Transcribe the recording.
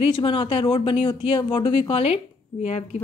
Bridge बना होता है, रोड बनी होती है, what do we call it? We have given.